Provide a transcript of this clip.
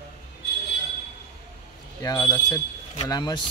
Yeah, that's it. Well, I must.